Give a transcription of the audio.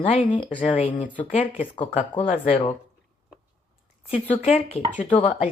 Оригінальні желейні цукерки з Coca-Cola Zero. Ці цукерки – чудова.